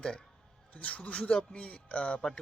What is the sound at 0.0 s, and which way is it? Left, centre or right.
Speech, left.